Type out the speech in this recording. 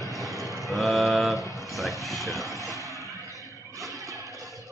Perfection.